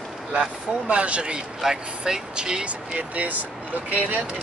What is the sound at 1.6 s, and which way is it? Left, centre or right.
Speech, centre.